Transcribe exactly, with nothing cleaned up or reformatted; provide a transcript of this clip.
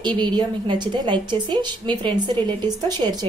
ఈ వీడియో మీకు నచ్చితే లైక్ చేసి మీ ఫ్రెండ్స్ రిలేటివ్స్తో షేర్ చేయండి.